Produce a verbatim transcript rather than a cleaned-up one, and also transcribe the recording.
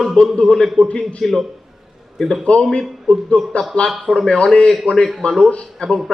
বন্ধু হলে কঠিন ছিল, কিন্তু কওমি উদ্যোক্তা প্ল্যাটফর্মে অনেক অনেক মানুষ এবং।